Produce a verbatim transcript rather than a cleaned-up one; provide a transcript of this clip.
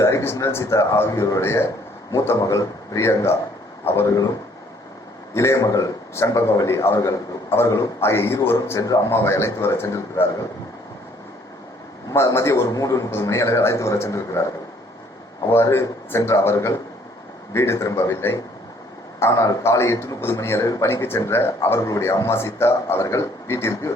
ஹரிகிருஷ்ணன் சீதா ஆகியோருடைய மூத்த மகள் பிரியங்கா அவர்களும் இளைய மகள் சண்பகவல்லி அவர்கள் அவர்களும் ஆகிய இருவரும் சென்று அம்மாவை அழைத்து வர சென்றிருக்கிறார்கள். ம- மதியம் ஒரு மூன்று முப்பது மணி அளவில் அழைத்து வர சென்றிருக்கிறார்கள். அவ்வாறு சென்ற அவர்கள் வீடு திரும்பவில்லை. ஆனால் காலை எட்டு முப்பது மணி அளவில் பணிக்கு சென்ற அவர்களுடைய அம்மா சீதா அவர்கள் வீட்டிற்கு.